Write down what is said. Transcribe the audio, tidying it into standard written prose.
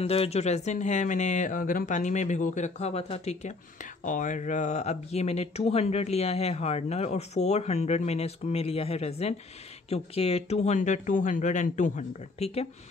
अंदर जो रेजिन है मैंने गर्म पानी में भिगो के रखा हुआ था, ठीक है। और अब ये मैंने 200 लिया है हार्डनर और 400 मैंने इसमें लिया है रेजिन, क्योंकि 200, 200 एंड 200, ठीक है।